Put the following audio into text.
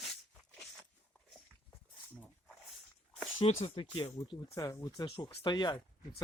Ну. Що це таке? Оце що? Стоять. Оце.